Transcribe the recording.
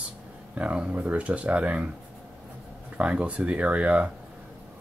You know, whether it's just adding triangles to the area.